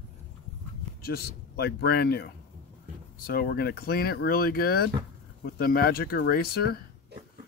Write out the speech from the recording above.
Just like brand new. So we're going to clean it really good with the magic eraser.